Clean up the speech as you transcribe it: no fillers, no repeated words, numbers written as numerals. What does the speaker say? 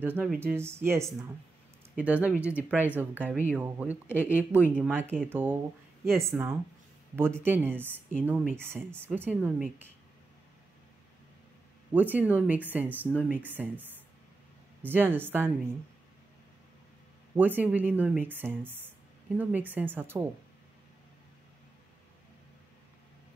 Does not reduce, yes now. It does not reduce the price of garri or ekpo in the market or yes now. But the thing is, it no make sense. Wetin no make sense, no make sense. Do you understand me? Wetin really no make sense, it no make sense at all.